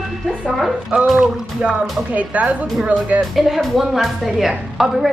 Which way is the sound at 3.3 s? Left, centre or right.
Centre.